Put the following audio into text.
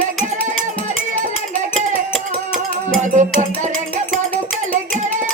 ಗೆಳೆಯ, ಮರಿಯಲಂಗ ಗೆಳೆಯ. ಬದುಕಂದರೆಂಗ ಬದುಕಲಿ ಗೆಳೆಯ.